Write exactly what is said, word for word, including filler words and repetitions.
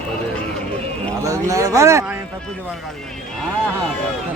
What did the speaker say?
ఆయన తక్కువ కాదు కానీ. ఆహా.